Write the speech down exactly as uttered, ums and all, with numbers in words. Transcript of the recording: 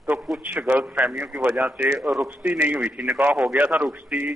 तो कुछ गलत फहमियों की वजह से रुखसती नहीं हुई थी, निकाह हो गया था, रुखसती।